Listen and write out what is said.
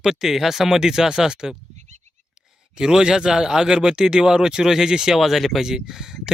पत्ते ह्या समाधीचं असं असतं की रोज ह्याचा अगरबत्ती, दिवा, रोजची रोज ह्याची सेवा झाली पाहिजे.